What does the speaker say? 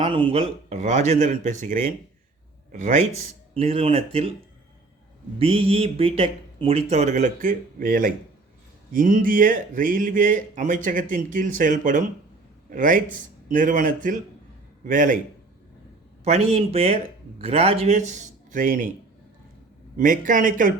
நான் உங்கள் ராஜேந்திரன் பேசுகிறேன். ரைட்ஸ் நிறுவனத்தில் பிஇ பிடெக் முடித்தவர்களுக்கு வேலை. இந்திய ரயில்வே அமைச்சகத்தின் கீழ் செயல்படும் ரைட்ஸ் நிறுவனத்தில் வேலை. பணியின் பெயர் graduates trainee mechanical.